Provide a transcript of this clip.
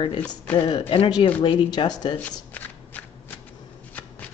It's the energy of Lady Justice.